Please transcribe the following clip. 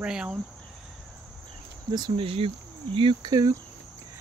Round. This one is Yuku.